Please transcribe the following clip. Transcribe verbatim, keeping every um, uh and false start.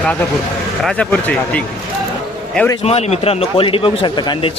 राजापूर. राजापूरचे, ठीक. ॲव्हरेज माल आहे मित्रांनो. क्वालिटी बघू शकता कांद्याची.